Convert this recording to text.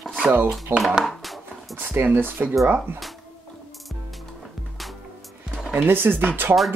So, hold on. Let's stand this figure up. And this is the Target.